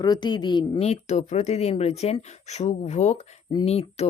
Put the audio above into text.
প্রতিদিন, নিত্য, প্রতিদিন বলেছেন সুখভোগ নিত্য।